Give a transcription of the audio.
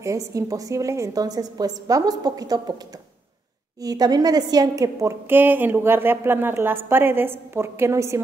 Es imposible, entonces pues vamos poquito a poquito. Y también me decían que por qué en lugar de aplanar las paredes, por qué no hicimos